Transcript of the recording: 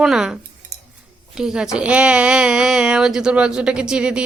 না, ঠিক আছে। আমার জুতোর বাক্সটাকে ছিঁড়ে দিয়ে।